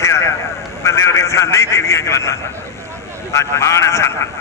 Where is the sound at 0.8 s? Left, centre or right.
Left.